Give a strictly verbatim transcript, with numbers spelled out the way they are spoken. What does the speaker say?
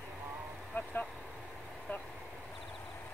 あ、来た。来た。